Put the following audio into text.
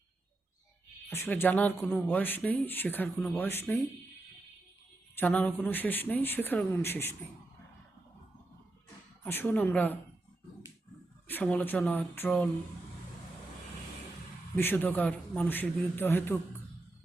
আসলে জানার কোনো বয়স নেই, শেখার কোনো বয়স নেই, জানারও কোনো শেষ নেই, শেখারও কোনো শেষ নেই। আসুন আমরা সমালোচনা, ট্রল, বিষোদগার মানুষের বিরুদ্ধে অহেতুক।